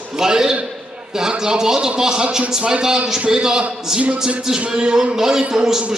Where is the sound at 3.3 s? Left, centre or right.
Centre.